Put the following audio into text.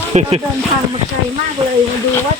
เราเดินทางมาไกลมากเลยมาดูว่า